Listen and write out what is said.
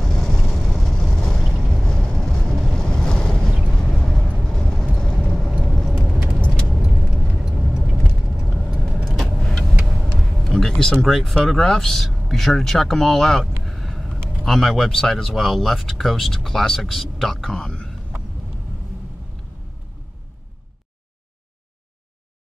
I'll get you some great photographs. Be sure to check them all out on my website as well, leftcoastclassics.com.